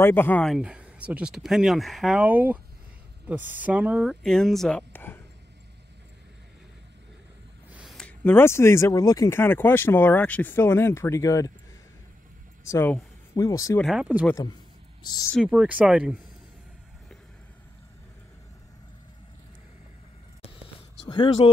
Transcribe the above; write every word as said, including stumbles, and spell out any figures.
Right behind. So just depending on how the summer ends up. And the rest of these that were looking kind of questionable are actually filling in pretty good. So we will see what happens with them. Super exciting. So here's a little